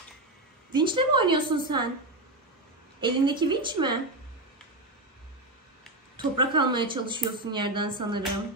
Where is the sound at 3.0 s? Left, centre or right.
Centre.